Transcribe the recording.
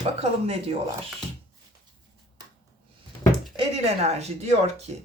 Bakalım ne diyorlar. Eril enerji diyor ki,